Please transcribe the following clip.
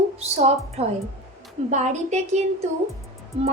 Soft হয়। বাড়িতে কিন্তু।